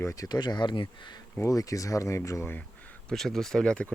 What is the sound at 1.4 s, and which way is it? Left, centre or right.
Speech, left.